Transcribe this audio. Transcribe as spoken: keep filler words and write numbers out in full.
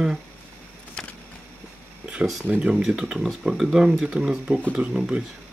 Сейчас найдем, где тут у нас по годам, где-то у нас сбоку должно быть.